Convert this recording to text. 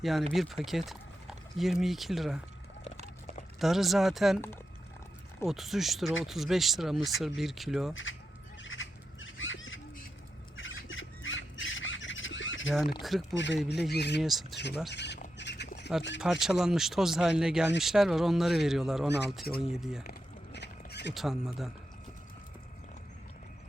Yani bir paket 22 lira. Darı zaten 33 lira, 35 lira mısır 1 kilo. Yani kırık buğdayı bile 20'ye satıyorlar. Artık parçalanmış toz haline gelmişler var. Onları veriyorlar 16'ya 17'ye. Utanmadan.